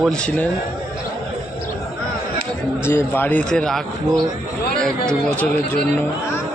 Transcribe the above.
বলছিলেন যে বাড়িতে রাখবো 1-2 বছরের জন্য।